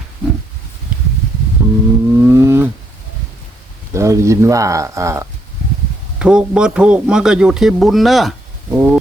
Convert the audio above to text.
แล้วได้ยินว่า ถูกบ่ถูกมันก็อยู่ที่บุญเนอะ โอ้